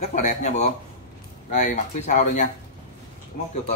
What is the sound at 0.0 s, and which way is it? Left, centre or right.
Speech, left.